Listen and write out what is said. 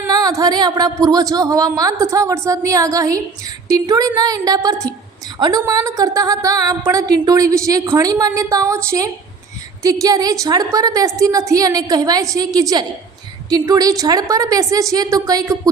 આધારે આપણા પૂર્વજો હવામાન તથા વરસાદની આગાહી ટીંટોળીના ઈંડા પરથી અનુમાન કરતા હતા. આમ પણ ટીંટોળી વિશે ઘણી માન્યતાઓ છે. તે ક્યારેય ઝાડ પર બેસતી નથી અને કહેવાય છે કે જ્યારે ટીંટોળી ઝાડ પર બેસે છે તો કંઈક.